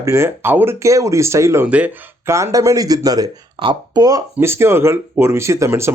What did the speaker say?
அப்படின்னு அவருக்கே ஒரு ஸ்டைலில் வந்து கண்டமேனி திட்டினார். அப்போது மிஸ்கின் அவர்கள் ஒரு விஷயத்தை மென்ஷன்.